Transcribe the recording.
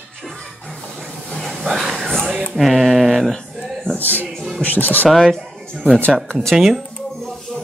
And let's push this aside. We're going to tap continue.